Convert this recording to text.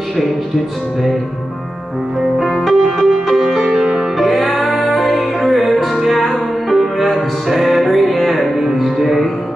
Changed its name. Yeah, he drifts down at the Sandringham these days.